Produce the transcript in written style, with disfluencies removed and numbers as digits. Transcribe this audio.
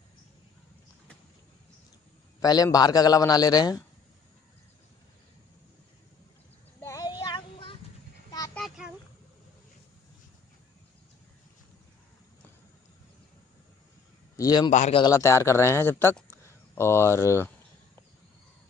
पहले हम बाहर का गला बना ले रहे हैं। ये हम बाहर का गला तैयार कर रहे हैं जब तक, और।